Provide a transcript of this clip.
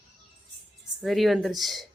வெறி வந்துருச்சு.